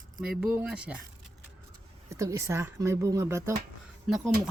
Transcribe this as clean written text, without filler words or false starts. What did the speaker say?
May bunga siya. Itong isa, may bunga ba to? Naku, mukhang